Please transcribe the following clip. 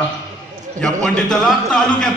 या पंडिताला तालुक्यात.